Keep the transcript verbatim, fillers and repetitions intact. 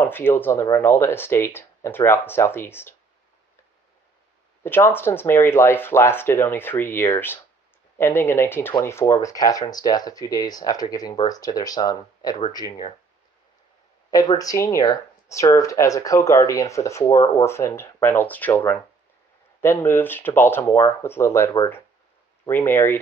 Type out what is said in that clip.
On fields on the Reynolda estate and throughout the Southeast. The Johnstons' married life lasted only three years, ending in nineteen twenty-four with Catherine's death a few days after giving birth to their son, Edward Junior Edward Senior served as a co-guardian for the four orphaned Reynolds children, then moved to Baltimore with little Edward, remarried,